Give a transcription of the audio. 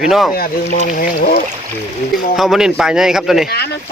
พี่น้อง เฮาบ่เน้นปลาใหญ่ครับตัวนี้